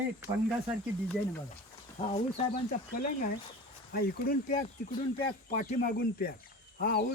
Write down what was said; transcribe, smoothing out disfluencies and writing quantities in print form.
पलंगासारखी design बघा. हा आऊसाहेबांचा पलंग आहे. हा इकडून पॅक, तिकडून पॅक, पाठीमागून पॅक. हा.